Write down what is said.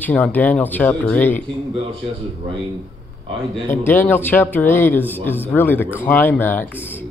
On Daniel chapter 8. King Belshazzar's reign, And Daniel chapter 8 is really the climax.